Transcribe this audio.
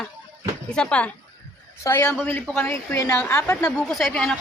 Isa pa. So, ayun, bumili po kami kay Kuya ng apat na buko. So, ito yung anak.